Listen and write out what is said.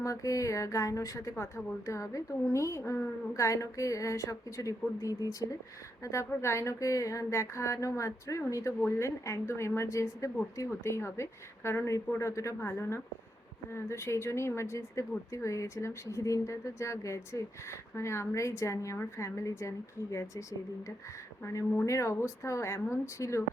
তোমাকে গাইনোর সাথে কথা বলতে হবে। তো উনি গাইনোকে সব কিছু রিপোর্ট দিয়ে দিয়েছিলেন। তারপর গাইনোকে দেখানো মাত্রই উনি তো বললেন একদম এমার্জেন্সিতে ভর্তি হতেই হবে, কারণ রিপোর্ট অতটা ভালো না। তো সেই জন্যই এমার্জেন্সিতে ভর্তি হয়ে গেছিলাম। সেই দিনটা তো যা গেছে, মানে আমরাই জানি, আমার ফ্যামিলি জানে কী গেছে সেই দিনটা। মানে মনের অবস্থাও এমন ছিল।